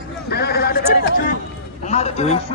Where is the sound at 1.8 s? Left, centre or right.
Centre.